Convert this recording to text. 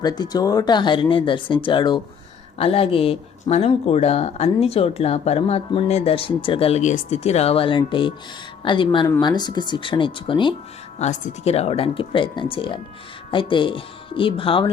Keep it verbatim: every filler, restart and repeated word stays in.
ప్రతి చోట హరినే దర్శించాడో, అలాగే మనం కూడా అన్ని చోట్ల పరమాత్ముడినే దర్శించగలిగే స్థితి రావాలంటే అది మనం మనసుకి శిక్షణ ఇచ్చుకొని ఆ స్థితికి రావడానికి ప్రయత్నం చేయాలి. అయితే ఈ భావన.